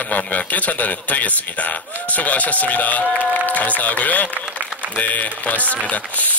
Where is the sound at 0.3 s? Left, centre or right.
Left.